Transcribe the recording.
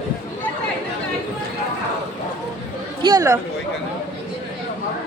কি হলো?